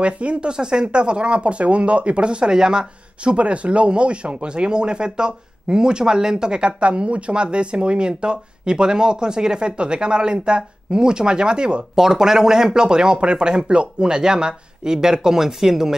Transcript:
960 fotogramas por segundo y por eso se le llama Super Slow Motion. Conseguimos un efecto mucho más lento que capta mucho más de ese movimiento y podemos conseguir efectos de cámara lenta mucho más llamativos. Por poneros un ejemplo, podríamos poner por ejemplo una llama y ver cómo enciende un